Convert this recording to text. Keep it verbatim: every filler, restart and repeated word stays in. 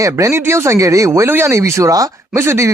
brand new တရုတ်ဆိုင်ကယ်တွေဝယ်လို့ရနေပြီဆိုတာမိတ်ဆွေ T V။